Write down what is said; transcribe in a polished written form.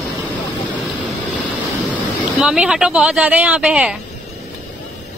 Mummy हटो, बहुत ज्यादा यहाँ पे है।